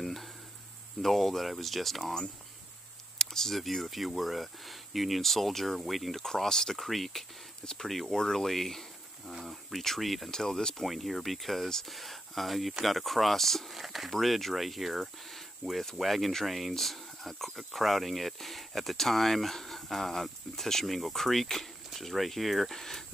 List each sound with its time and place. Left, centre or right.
0.0 s sizzle: centre
1.0 s speech: centre
3.2 s computer keyboard: centre
3.5 s speech: centre
6.1 s speech: centre
6.8 s speech: centre
10.3 s speech: centre
10.8 s speech: centre
13.7 s speech: centre
14.1 s speech: centre
15.3 s a sound: centre
16.0 s speech: centre